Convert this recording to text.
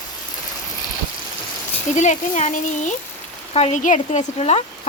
ഇതിലേക്ക് ഞാനിനി ഈ കഴുകി എടുത്ത് വെച്ചിട്ടുള്ള